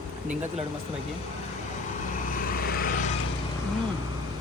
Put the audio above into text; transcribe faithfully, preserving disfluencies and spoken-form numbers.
डिंकाचे लाडू मस्त पैकी. हम्म.